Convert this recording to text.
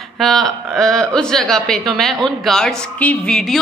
उस जगह पे, तो मैं उन गार्ड्स की वीडियो।